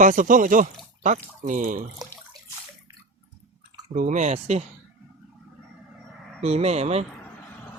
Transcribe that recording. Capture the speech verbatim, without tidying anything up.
ปลาสบท่งไอ้โจตักนี่ ดูแม่สิ มีแม่ไหม